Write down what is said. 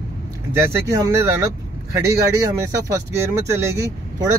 जैसे कि हमने रनअप, खड़ी गाड़ी हमेशा फर्स्ट गियर में चलेगी, थोड़ा।